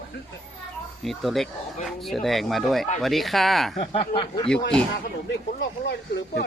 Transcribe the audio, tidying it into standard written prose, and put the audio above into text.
มีตัวเล็ก แสดงมาด้วยสวัสดีค่ะ ยูกิ ยู